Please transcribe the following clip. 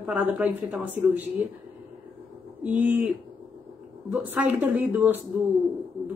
Preparada para enfrentar uma cirurgia. E saí dali do